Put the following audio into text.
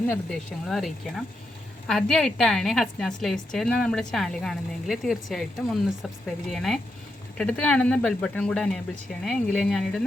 നിർദ്ദേശങ്ങളും അറിയിക്കണം. ആദ്യമായിട്ടാണ് ഹസ്നാസ് ലൈഫ് സ്റ്റൈൽ എന്ന നമ്മുടെ ചാനൽ കാണുന്നതെങ്കിൽ തീർച്ചയായിട്ടും ഒന്ന് സബ്സ്ക്രൈബ് ചെയ്യണേ. തൊട്ടടുത്ത് കാണുന്ന ബെൽ ബട്ടൺ കൂടെ എനേബിൾ ചെയ്യണേ. എങ്കിലേ ഞാനിടുന്ന